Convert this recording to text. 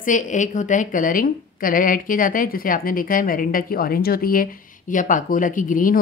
से एक होता है colouring, colour add किया जाता है, जैसे आपने देखा है मिरिंडा की ऑरेंज होती है या पाकोला की ग्रीन।